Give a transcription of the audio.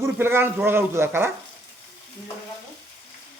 పిల్లగాళ్ళని చూడగలుగుతుందా కదా?